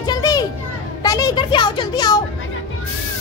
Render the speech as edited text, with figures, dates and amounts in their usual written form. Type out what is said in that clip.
जल्दी, पहले इधर से आओ, जल्दी आओ।